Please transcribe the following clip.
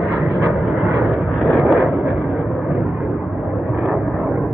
(no speech)